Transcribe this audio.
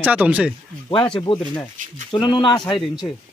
Chá tong se. Waiha se vote ri nai. Chung no nung no asai ri se.